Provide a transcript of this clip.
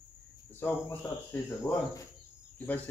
Pessoal, vou mostrar para vocês agora que vai ser.